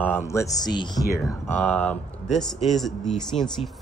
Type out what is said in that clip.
Let's see here. This is the CNC.